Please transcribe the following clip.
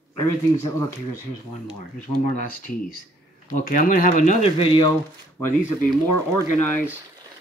Everything's, oh, look, here's one more. Here's one more last tease. Okay, I'm going to have another video where these will be more organized.